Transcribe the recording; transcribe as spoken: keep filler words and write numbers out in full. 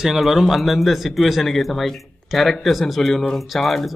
விஷயங்கள் வரும். அந்தந்த சுச்சுவேஷனுக்கு ஏற்ற மாதிரி கேரக்டர்ஸ்ன்னு சொல்லி ஒன்று வரும், சார்ட்.